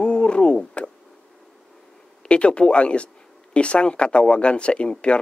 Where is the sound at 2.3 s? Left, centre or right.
Left.